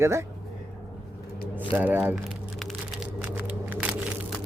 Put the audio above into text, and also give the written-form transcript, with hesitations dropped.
కదా. సరే ఆగు.